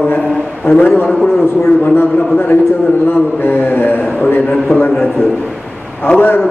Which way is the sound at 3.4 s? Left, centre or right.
Left.